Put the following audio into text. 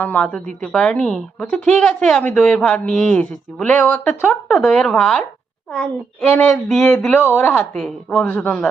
মা তো দিতে পারেনি। বলছে ঠিক আছে আমি দইয়ের ভাঁড় নিয়েই এসেছি বলে ও একটা ছোট্ট দইয়ের ভাঁড় এনে দিয়ে দিল ওর হাতে মধুসূদন।